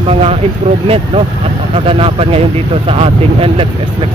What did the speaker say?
Mga improvement, no, at kaganapan ngayon dito sa ating NLEX SLEX.